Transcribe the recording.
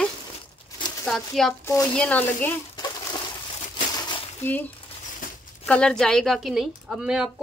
ताकि आपको ये ना लगे कि कलर जाएगा कि नहीं। अब मैं आपको